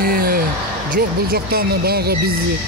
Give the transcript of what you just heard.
Жок, бул жактан баягы биз.